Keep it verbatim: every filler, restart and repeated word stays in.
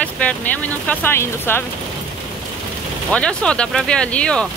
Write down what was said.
Esperto mesmo e não ficar saindo, sabe? Olha só, dá pra ver ali, ó.